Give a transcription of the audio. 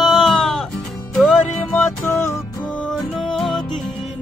তোর মতো কোনো দিন।